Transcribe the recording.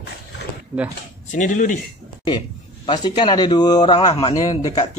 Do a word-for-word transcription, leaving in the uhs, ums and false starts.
Dah. Sini dulu di. Okey. Pastikan ada dua orang lah, maknanya dekat.